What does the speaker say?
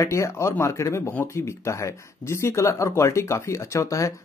है और मार्केट में बहुत ही बिकता है, जिसकी कलर और क्वालिटी काफी अच्छा होता है।